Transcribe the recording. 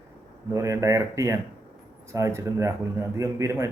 എന്താ പറയുക, ഡയറക്റ്റ് ചെയ്യാൻ സാധിച്ചിട്ടുണ്ട് രാഹുലിന്. അതിഗംഭീരമായിട്ട്.